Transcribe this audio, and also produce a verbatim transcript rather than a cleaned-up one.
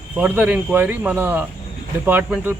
Further enquiry మన departmental.